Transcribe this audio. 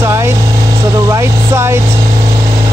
Side. So the right side.